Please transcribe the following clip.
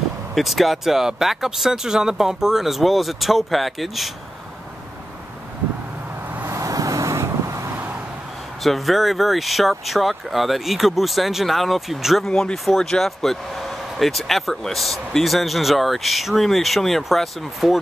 It's got backup sensors on the bumper and as well as a tow package. It's a very, very sharp truck. That EcoBoost engine, I don't know if you've driven one before, Jeff, but it's effortless. These engines are extremely, extremely impressive. Ford